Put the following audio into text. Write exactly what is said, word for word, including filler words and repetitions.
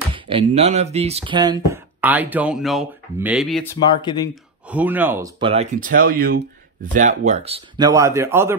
and none of these can, I don't know. Maybe it's marketing. Who knows? But I can tell you that works. Now, are there other